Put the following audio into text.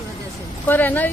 Corona.